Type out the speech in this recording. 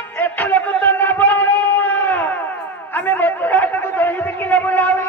ଏ କୁଲକୁ ତ ନା ବଣ। ଆମେ ମଥୁରା ହାଟକୁ ଦହି ବିକି ନେବୁ।